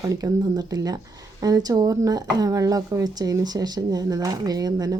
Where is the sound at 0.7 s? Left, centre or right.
Right.